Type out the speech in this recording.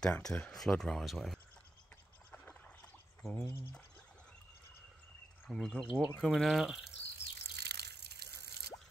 Adapter, flood rise, whatever. Oh, and we've got water coming out.